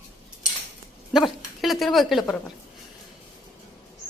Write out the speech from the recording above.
இந்த பாரு, கீழே திரும்ப கீழே போகிற பாரு.